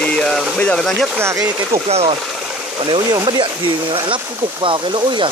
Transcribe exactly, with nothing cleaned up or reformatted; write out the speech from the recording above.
Thì uh, bây giờ người ta nhấc ra cái cái cục ra rồi. Còn nếu như mà mất điện thì lại lắp cái cục vào cái lỗ kìa.